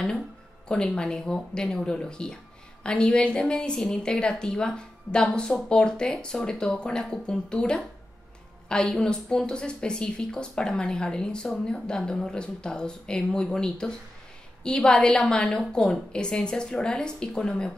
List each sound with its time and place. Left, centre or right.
0.8 s a woman's voice: centre